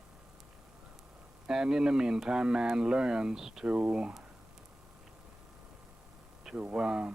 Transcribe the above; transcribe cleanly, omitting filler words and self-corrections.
And in the meantime, man learns to